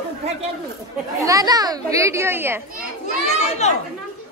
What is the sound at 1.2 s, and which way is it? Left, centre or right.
Speech, centre.